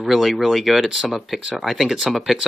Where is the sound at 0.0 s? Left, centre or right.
Centre.